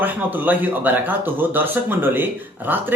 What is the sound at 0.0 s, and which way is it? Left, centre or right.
Speech, right.